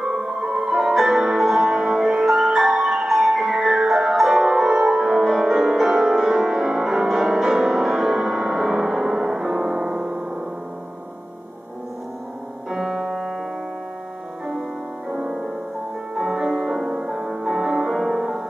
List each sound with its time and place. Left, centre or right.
0.2 s music: right
0.6 s music: centre
9.8 s music: right
12.6 s music: centre
15.2 s music: right
16.2 s music: centre